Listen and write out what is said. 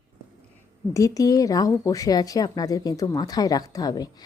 দ্বিতীয় রাহু বসে আছে, আপনাদের কিন্তু মাথায় রাখতে হবে।